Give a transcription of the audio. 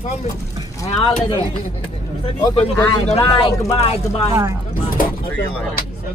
And all of that. Okay, all right, bye, goodbye, goodbye. See you later.